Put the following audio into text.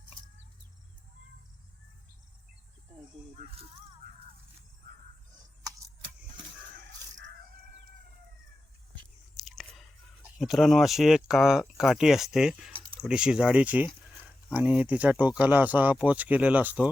मित्रांनो, अशी एक काठी असते थोडीशी जाडीची आणि तिच्या टोकाला असा हा पोच केलेला असतो.